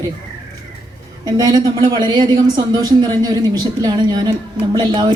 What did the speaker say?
എന്തായാലും നമ്മൾ വളരെയധികം സന്തോഷം നിറഞ്ഞ ഒരു നിമിഷത്തിലാണ് നമ്മളെല്ലാവരും.